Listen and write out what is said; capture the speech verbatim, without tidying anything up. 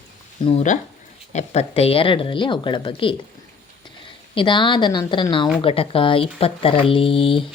ನೂರ ಎಪ್ಪತ್ತ ಎರಡರಲ್ಲಿ ಅವುಗಳ ಬಗ್ಗೆ ಇದೆ. ಇದಾದ ನಂತರ ನಾವು ಘಟಕ ಇಪ್ಪತ್ತರಲ್ಲಿ.